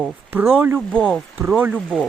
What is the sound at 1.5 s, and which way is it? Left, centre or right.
Speech, right.